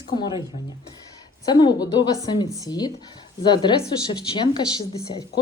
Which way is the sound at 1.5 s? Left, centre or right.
Centre.